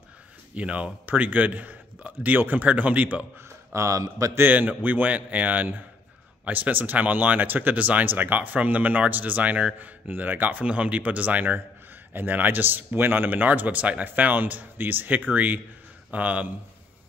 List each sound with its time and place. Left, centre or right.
0.6 s speech: right
3.4 s speech: right
4.4 s a man's voice: right